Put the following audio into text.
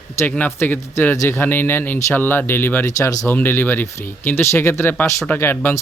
টেকনাফ থেকে তেঁতুলিয়া যেখানেই নেন ইনশাল্লাহ delivery charge home delivery free. কিন্তু সেক্ষেত্রে 500 টাকা অ্যাডভান্স।